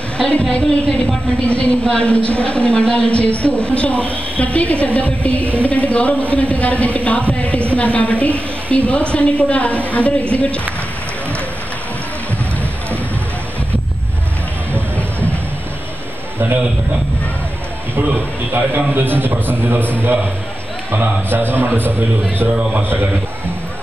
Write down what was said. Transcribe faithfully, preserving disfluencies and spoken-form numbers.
అలాగే tribal welfare department engineering వాళ్ళ నుంచి కూడా కొన్ని మండలాలను చేస్తూ కొంచెం ప్రత్యేక శ్రద్ధ పెట్టి, ఎందుకంటే గౌరవ ముఖ్యమంత్రి గారు దీనికి టాప్ ప్రయారిటీ ఇస్తున్నారు కాబట్టి ఈ వర్క్స్ అన్ని కూడా అందరూ ఎగ్జిక్యూట్. ధన్యవాదాలు మేడం. ఇప్పుడు ఈ కార్యక్రమం ఉద్దేశించి ప్రసంగించవలసిందిగా మన శాసనమండలి సభ్యులు సూర్యారావు మాస్టర్ గారిని.